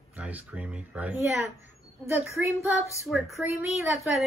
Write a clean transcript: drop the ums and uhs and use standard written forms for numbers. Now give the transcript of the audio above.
Nice, creamy, right? Yeah. The cream puffs were creamy. That's why